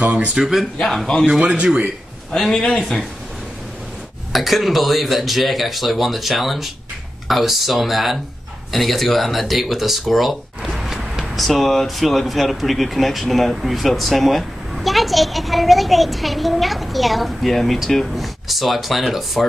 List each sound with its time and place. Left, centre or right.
0.0 s speech: right
0.4 s speech: centre
0.7 s speech: centre
1.4 s speech: centre
2.3 s speech: centre
4.3 s speech: centre